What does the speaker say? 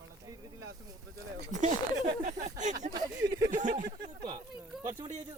കുറച്ചും കൂടി ചേച്ചി.